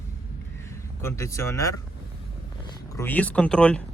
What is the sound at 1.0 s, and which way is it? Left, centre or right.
Speech, centre.